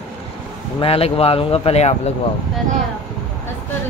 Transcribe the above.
मैं लगवा लूंगा, पहले आप लगवाओ। पहले आप।